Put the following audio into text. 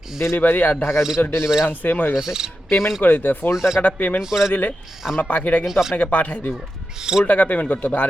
Delivery আর ঢাকার ভিতরে delivery এখন সেম হয়ে গেছে। পেমেন্ট করে দিতে হবে, ফুল টাকাটা পেমেন্ট করে দিলে আমরা পাখিটা কিন্তু আপনাকে পাঠিয়ে দিব। ফুল টাকা পেমেন্ট করতে হবে। আর